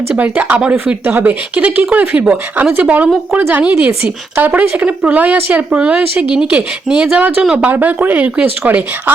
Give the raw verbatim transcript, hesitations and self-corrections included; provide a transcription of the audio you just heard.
বাড়িতে আবারও ফিরতে হবে। কিন্তু কি করে ফিরবো, আমি যে বড় মুখ করে জানিয়ে দিয়েছি। তারপরে সেখানে প্রলয় আসে, আর প্রলয় এসে গিনিকে নিয়ে যাওয়ার জন্য বারবার করে রিকোয়েস্ট করে।